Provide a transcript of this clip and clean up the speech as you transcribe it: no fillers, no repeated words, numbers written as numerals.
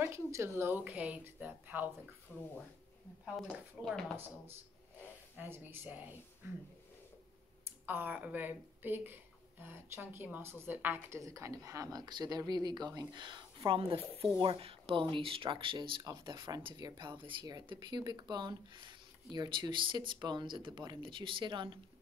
Working to locate the pelvic floor. The pelvic floor muscles, as we say, are very big, chunky muscles that act as a kind of hammock. So they're really going from the four bony structures of the front of your pelvis here at the pubic bone, your two sits bones at the bottom that you sit on,